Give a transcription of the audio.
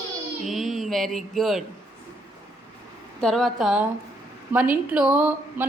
Very good. తర్వాత మన ఇంట్లో మన.